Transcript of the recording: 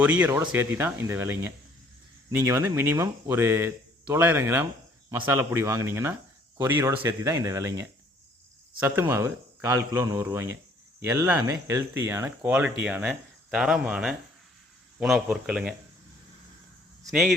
கொரியரோடு சேர்த்தி தான் இந்த விலைங்க. நீங்கள் வந்து மினிமம் ஒரு 900 கிராம் மசாலா பொடி வாங்கினீங்கன்னா கொரியரோடு சேர்த்தி தான் இந்த விலைங்க. சத்து மாவு 1/4 கிலோ 100 ரூபாய்ங்க. எல்லாமே ஹெல்த்தியான, குவாலிட்டியான, தரமான உணவுப் பொருட்களுங்க. சிநேகிதி.